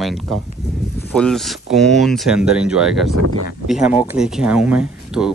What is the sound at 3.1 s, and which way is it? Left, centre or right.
Speech, right.